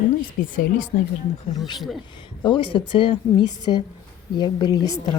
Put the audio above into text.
Ну і спеціаліст, мабуть, хороший. А ось оце місце якби реєстрації.